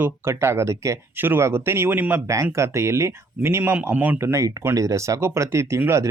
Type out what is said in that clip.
ಕಟ್ಟಾಗೋದಕ್ಕೆ ಶುರುವಾಗುತ್ತೆ. ನೀವು ನಿಮ್ಮ ಬ್ಯಾಂಕ್ ಖಾತೆಯಲ್ಲಿ ಮಿನಿಮಮ್ ಅಮೌಂಟನ್ನು ಇಟ್ಕೊಂಡಿದ್ರೆ ಸಾಕು, ಪ್ರತಿ ತಿಂಗಳು.